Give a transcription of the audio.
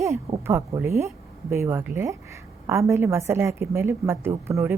ಉಪ್ಪು ಹಾಕ್ಕೊಳ್ಳಿ ಬೇಯುವಾಗಲೇ. ಆಮೇಲೆ ಮಸಾಲೆ ಹಾಕಿದ ಮೇಲೆ ಮತ್ತೆ ಉಪ್ಪು ನೋಡಿ.